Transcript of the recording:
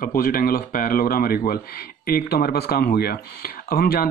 Opposite angle of parallelogram are equal. एक तो हमारे पास काम हो गया। अब हम जानते